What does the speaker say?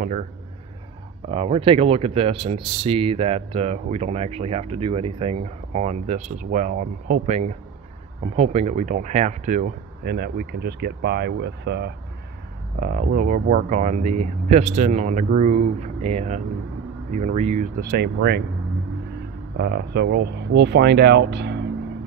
We're going to take a look at this and see that we don't actually have to do anything on this as well. I'm hoping that we don't have to, and that we can just get by with a little work on the piston, on the groove, and even reuse the same ring. So we'll find out.